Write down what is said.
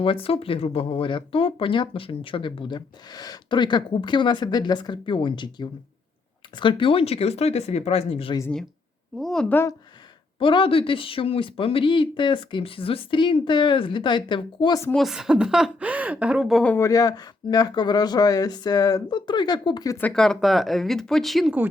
Соплі, грубо говоря, то понятно, що нічого не буде. Тройка кубків у нас іде для скорпіончиків. Скорпіончики, устройте собі праздник жизни. О, да. Порадуйтесь чомусь, помрійте, з кимсь зустріньте, злітайте в космос, да, грубо говоря, м'яко выражаясь. Ну, тройка кубків — це карта відпочинку.